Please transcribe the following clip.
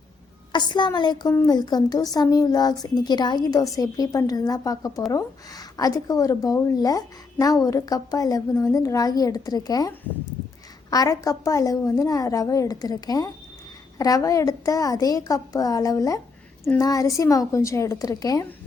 அஸ்ஸலாமு அலைக்கும், welcome to Sami vlogs. இன்றைக்கி ராகி தோசை எப்படி பண்ணுறது தான் பார்க்க போகிறோம். அதுக்கு ஒரு பவுலில் நான் ஒரு கப் அளவு வந்து ராகி எடுத்திருக்கேன். அரை கப்பு அளவு வந்து நான் ரவை எடுத்திருக்கேன். ரவை எடுத்த அதே கப்பு அளவில் நான் அரிசி மாவு கொஞ்சம் எடுத்திருக்கேன்.